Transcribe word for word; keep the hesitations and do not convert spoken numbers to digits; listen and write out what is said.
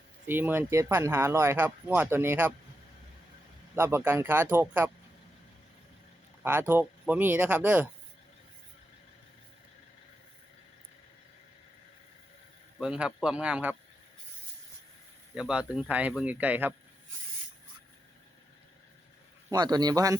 สี่หมื่นเจ็ดพันห้าร้อยครับงัวตัวนี้ครับ รับประกันขาทกครับ ขาทกบ่มีนะครับเด้อ เบิ่งครับความงามครับ เดี๋ยวบ่าวตึงไทยให้เบิ่งใกล้ๆครับ งัวตัวนี้บ่ทัน